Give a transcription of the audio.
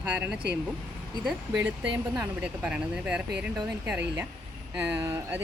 സാധാരണ ചേമ്പും ഇത് വെളുത്തേമ്പെന്നാണ് ഇവിടെയൊക്കെ പറയുന്നത്. ഇതിന് വേറെ പേരുണ്ടോയെന്ന് എനിക്കറിയില്ല.